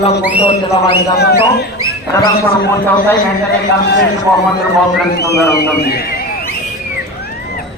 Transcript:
గుంటూరు జిల్లా వారి జతతో ప్రదర్శన పూర్తవుతాయి. వెంటనే కన్సలేషన్ బహుమతులు బహుకరించడం జరుగుతుంది.